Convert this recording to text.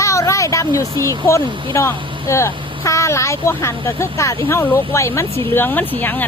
9 ไร่ดำอยู่ 4 คนพี่น้อง ถ้าหลายกว่าหั้นก็คือกล้าที่เฮาหลกไว้ มันสิเหลือง มันสิหยังอะ